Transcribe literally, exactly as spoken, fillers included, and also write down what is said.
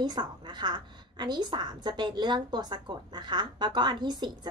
ที่ สอง นะคะ อันที่ สาม จะเป็นเรื่องตัวสะกดนะคะ แล้วก็อันที่ สี่ จะ